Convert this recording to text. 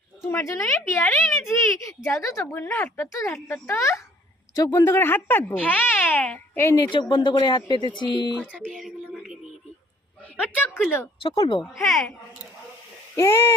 তোমার জন্য আমি পেয়ারা এনেছি, যাও তো বোন, হাত পাতো, হাত পাতো। চোখ বন্ধ করে হাত পাতবো? হ্যাঁ। এই নে, চোখ বন্ধ করে হাত পেতেছি। কাঁচা পেয়ারাগুলো আমাকে দিয়ে দি। ওর চোখ খুলো। চোখ খুলবো? হ্যাঁ। এ।